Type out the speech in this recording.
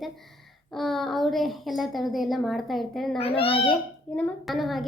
ಅವರೇ ಎಲ್ಲ ಥರದ್ದು ಎಲ್ಲ ಮಾಡ್ತಾ ಇರ್ತಾರೆ. ನಾನು ಹಾಗೆ ಏನಮ್ಮ, ನಾನು ಹಾಗೆ.